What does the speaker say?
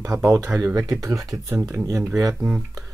Ein paar Bauteile weggedriftet sind in ihren Werten.